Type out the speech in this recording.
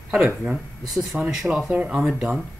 Hello everyone, this is financial author Ahmed Dawn.